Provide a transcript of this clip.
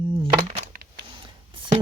Ні. Це